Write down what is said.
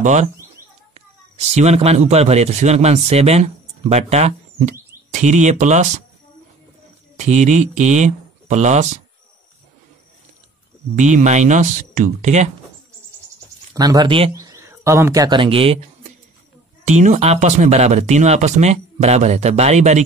बराबर C1 का मान ऊपर भरे तो C1 का मान 7 बटा 3a plus b minus 2, ठीक है, मान भर दिए। अब हम क्या करेंगे, तीनों आपस में बराबर है, तीनों आपस में बराबर है, तो बारी बारी।